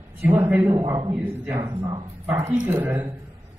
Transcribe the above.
请问黑特文化不也是这样子吗？把一个人。